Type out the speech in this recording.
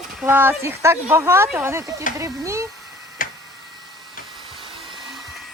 Клас, їх так багато, вони такі дрібні.